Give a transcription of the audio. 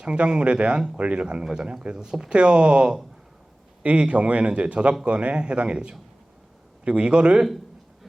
창작물에 대한 권리를 갖는 거잖아요. 그래서 소프트웨어의 경우에는 이제 저작권에 해당이 되죠. 그리고 이거를